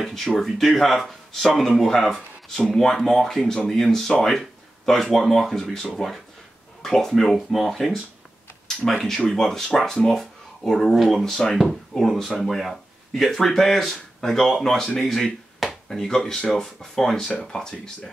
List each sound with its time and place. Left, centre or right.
0.0 s speech: centre